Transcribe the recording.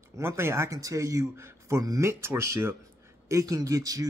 One thing I can tell you for mentorship, it can get you